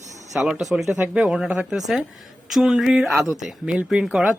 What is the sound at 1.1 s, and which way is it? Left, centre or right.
Speech, centre.